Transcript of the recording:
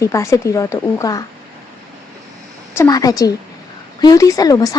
ပါစစ်သည်တော်တူကကျမဖက်ကြီးငရုတ်သီးစပ်လို့မစ